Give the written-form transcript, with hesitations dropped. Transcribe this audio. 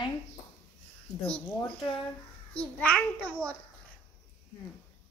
The water. He drank the water.